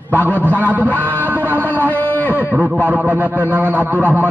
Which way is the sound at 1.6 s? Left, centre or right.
Left.